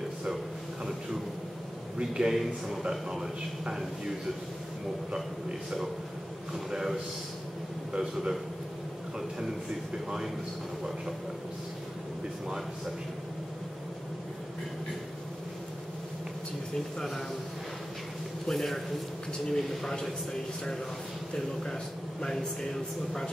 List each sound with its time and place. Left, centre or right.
2.0 s a man's voice: right
2.3 s a man's voice: centre
6.7 s a man's voice: centre
8.1 s a man's voice: centre
18.5 s speech: centre
22.2 s speech: centre